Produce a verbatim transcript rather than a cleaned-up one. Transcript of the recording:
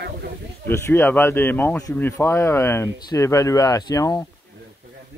Je suis à Val-des-Monts, je suis venu faire une petite évaluation.